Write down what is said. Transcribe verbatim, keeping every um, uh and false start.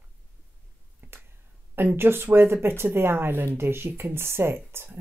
And just where the bit of the island is, you can sit.